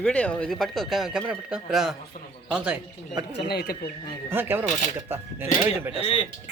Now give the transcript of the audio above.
Video ఇది పట్టుకో, camera పట్టుకో రా. అవును సాయి, పట్టుకో. చిన్న అయితే. కెమెరా పట్టుకో, చెప్తా నేను. నైవేద్యం పెట్టేస్తా.